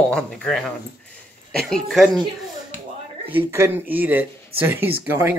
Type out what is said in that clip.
On the ground, and he couldn't eat it, so he's going